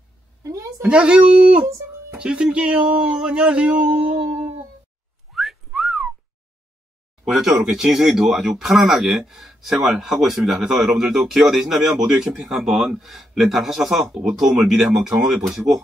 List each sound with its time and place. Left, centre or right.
0.4 s a sound: right
0.8 s speech: centre
5.3 s whistling: centre
7.2 s speech: centre